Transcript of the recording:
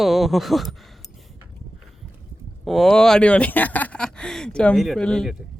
ഓ അടിപൊളി. ചെമ്പല്ലി.